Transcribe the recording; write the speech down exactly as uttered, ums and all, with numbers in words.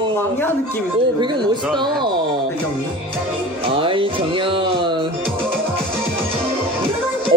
광야 느낌인데. 오, 배경 멋있다. 배경이. 아이, 정연.